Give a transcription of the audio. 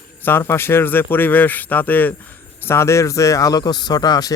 চারপাশের যে পরিবেশ, তাতে চাঁদের যে আলোকচ্ছটা সে।